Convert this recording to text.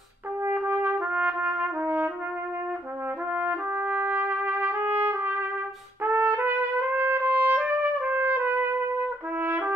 (no speech)